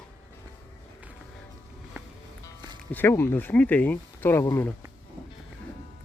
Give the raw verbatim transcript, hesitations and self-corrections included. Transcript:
제법 넓습니다. 돌아보면은.